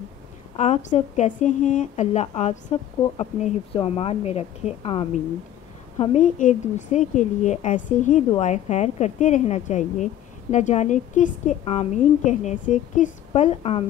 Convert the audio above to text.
आप सब कैसे हैं? अल्लाह आप सबको अपने हिफ्ज़ व अमान में रखे, आमीन। हमें एक दूसरे के लिए ऐसे ही दुआएं खैर करते रहना चाहिए। न जाने किस के आमीन कहने से किस पल आमीन।